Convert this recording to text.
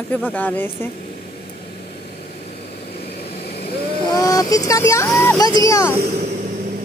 के भगा रहे इसे। पिचका दिया, बच गया।